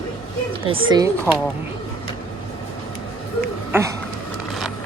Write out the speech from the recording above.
ไปซื้อของ อ่ะ